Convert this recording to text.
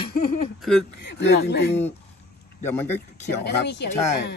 คือจริงๆ เดี๋ยวมันก็เขียวครับ เดี๋ยวมันก็จะมีเขียวอีก ใช่ อ่า